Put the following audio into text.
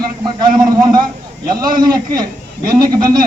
ಕಾರ್ಯ ಮಾಡೋದು ಎಲ್ಲರೂ ನಿಮಗೆ ಬೆನ್ನಕ್ಕೆ ಬೆನ್ನೆ.